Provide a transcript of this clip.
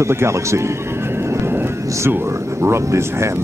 Of the galaxy. Xur rubbed his hands.